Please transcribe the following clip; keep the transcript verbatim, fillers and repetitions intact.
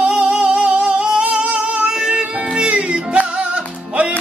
Ой, vita, ой.